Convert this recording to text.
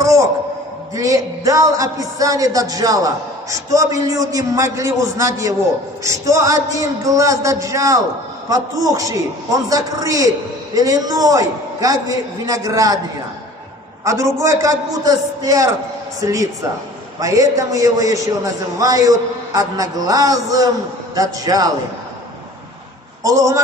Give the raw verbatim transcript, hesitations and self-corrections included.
Пророк дал описание Даджала, чтобы люди могли узнать его, что один глаз Даджал потухший, он закрыт пеленой, как виноградина, а другой как будто стерт с лица. Поэтому его еще называют одноглазым Даджалом.